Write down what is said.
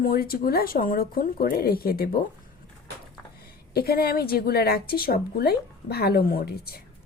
মরিচগুলা সংরক্ষণ করে রেখে দেব। এখানে আমি যেগুলো রাখছি সবগুলাই ভালো মরিচ।